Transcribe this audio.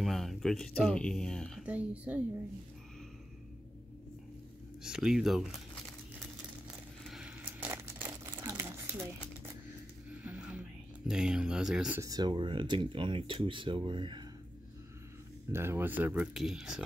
Man, good thing. Yeah. I thought you said it already. Sleeve those. Honestly. Damn, that's a silver. I think only two silver. That was the rookie. So.